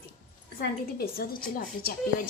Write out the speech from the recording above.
શાંતિથી બેસવા દો. ચલો, આપણે ચા પીવા.